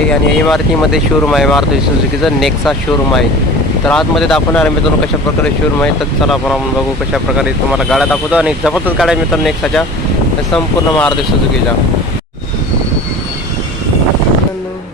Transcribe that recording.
आणि इमारतीमध्ये शोरूम आहे, मारुती सुझुकीचं नेक्सा शोरूम आहे. तर आतमध्ये दाखवणार आहे मित्रांनो कशा प्रकारे शोरूम आहे. तर चला आपण बघू कशा प्रकारे तुम्हाला गाड्या दाखवतो आणि जबरदस्त गाड्या मित्रांनो नेक्साच्या, संपूर्ण मारुती सुझुकीच्या.